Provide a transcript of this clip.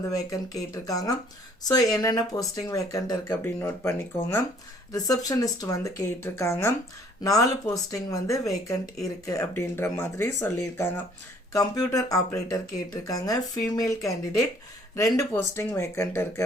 Vacant கேட்டிருக்காங்க. So என்னென்ன posting vacant இருக்குது அப்படின்னு நோட் பண்ணிக்கோங்க. ரிசப்ஷனிஸ்ட் வந்து கேட்டிருக்காங்க. 4 போஸ்டிங் வந்து வேக்கண்ட் இருக்குது அப்படின்ற மாதிரி சொல்லியிருக்காங்க. கம்ப்யூட்டர் ஆப்ரேட்டர் கேட்டிருக்காங்க. Female candidate 2 posting vacant இருக்குது.